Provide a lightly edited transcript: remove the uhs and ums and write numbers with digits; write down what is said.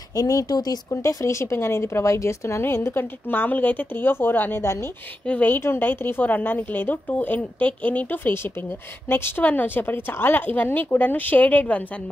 Any two తీసుకుంటే free shipping అనేది provide చేస్తున్నాను. ఎందుకంటే మామూలుగా అయితే 3 4 అనేదాన్ని, ఇవి వెయిట్ ఉంటాయి, 3 4 అనడానికి లేదు. Two take any two free shipping. Next one వచ్చేప్పటికి చాలా ఇవన్నీ కూడాను షేడెడ్ వన్స్ అనమాట.